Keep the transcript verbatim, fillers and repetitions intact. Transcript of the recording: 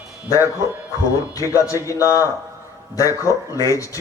দেখো খুর ঠিক আছে কি না, দেখো লেজ।